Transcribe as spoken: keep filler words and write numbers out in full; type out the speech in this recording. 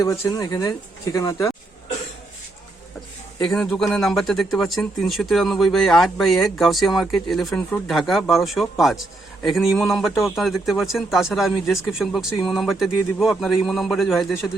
পাচ্ছেন এখানে ঠিকানাটা। এখানে দোকানের নাম্বারটা দেখতে পাচ্ছেন, তিনশো তিরানব্বই বাই আট বাই এক, Gausia market, elephant road, Dhaka বারোশো পাঁচ। এখানে ইমো নাম্বারটাও আপনারা দেখতে পাচ্ছেন। তাছাড়া আমি ডেসক্রিপশন বক্সে ইমো নাম্বারটা দিয়ে দিব, আপনারা ইমো নাম্বারে ভাইদের সাথে।